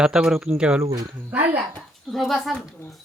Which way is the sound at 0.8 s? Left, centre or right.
Right.